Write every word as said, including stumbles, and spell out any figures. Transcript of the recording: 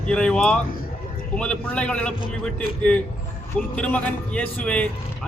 இறைவா, உமது பிள்ளைகள் எழுப்பும் வீட்டிற்கு உம் திருமகன் இயேசுவே.